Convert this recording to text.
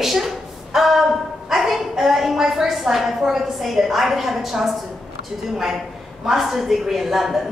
I think in my first slide, I forgot to say that I did have a chance to do my master's degree in London.